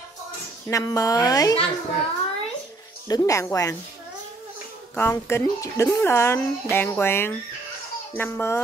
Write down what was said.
Năm mới. Đứng đàng hoàng. Con kính đứng lên đàng hoàng. Năm mới.